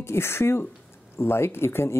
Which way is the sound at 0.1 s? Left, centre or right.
Left.